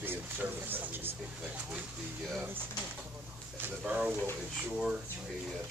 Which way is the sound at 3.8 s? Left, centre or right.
Centre.